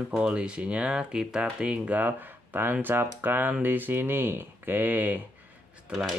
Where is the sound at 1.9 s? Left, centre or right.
Right.